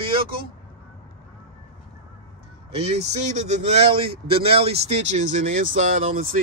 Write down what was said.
Vehicle. And you see the Denali stitchings in the inside on the seat.